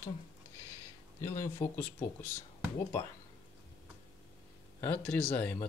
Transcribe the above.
Делаем фокус-покус. Опа! Отрезаем.